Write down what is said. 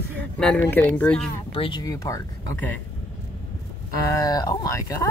Not even kidding. Bridgeview Park. Okay. Oh my god.